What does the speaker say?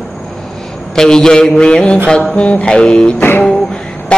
Thì về nguyện Phật thầy thâu.